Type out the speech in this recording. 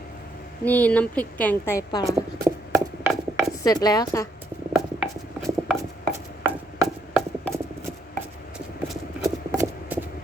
นี่น้ำพริกแกงไตปลา เสร็จแล้วค่ะ